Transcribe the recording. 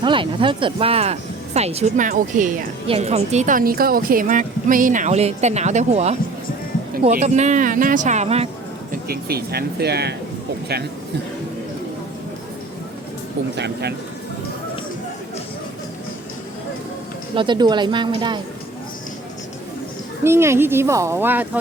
เท่าไหร่นะ ถ้าเกิดว่าใส่ชุดมาโอเคอะอย่างของจี้ตอนนี้ก็โอเคมากไม่หนาวเลย แต่หนาวแต่หัว หัวกับหน้าหน้าชามาก กางเกงสี่ชั้นเสื้อหกชั้น พุงสามชั้น เราจะดูอะไรมากไม่ได้ นี่ไงที่จี้บอกว่าเขา